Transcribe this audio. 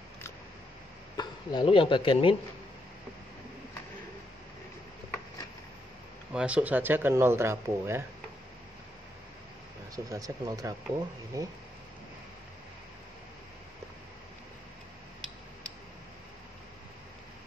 Lalu yang bagian min masuk saja ke 0 trapo ya. Masuk saja ke 0 trapo ini.